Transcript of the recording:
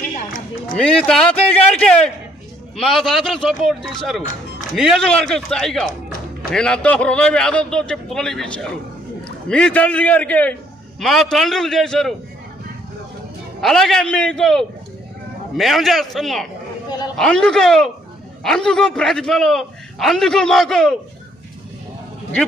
మీ తాతయ్య గారికి మా తాతలు సపోర్ట్ చేశారు నియోజకవర్గ స్థాయిగా. నేనంతా హృదయ వేదంతో చెప్తున్నాను ఈ విషయాలు. మీ తండ్రి గారికి మా తండ్రులు చేశారు, అలాగే మీకు మేము చేస్తున్నాం. అందుకు ప్రతిఫలం, అందుకు మాకు.